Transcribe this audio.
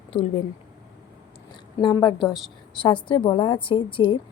তুলবেন। নাম্বার 10, শাস্ত্রে বলা আছে যে।